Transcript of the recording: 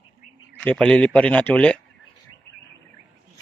Okay, paliliparin natin uli.